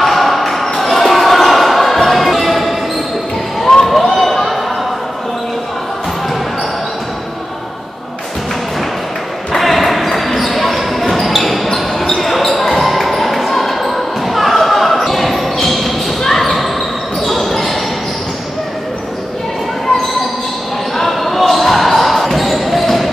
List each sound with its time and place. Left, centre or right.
0.0 s basketball bounce: centre
3.7 s basketball bounce: left
4.1 s basketball bounce: centre
9.6 s basketball bounce: centre
20.9 s basketball bounce: centre